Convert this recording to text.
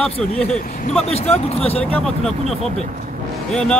Option, yeah. Ni mabeshte yangu tunasherehekea hapa tunakunywa pombe. Na.